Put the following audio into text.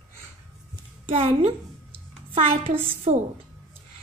Then 5 plus 4.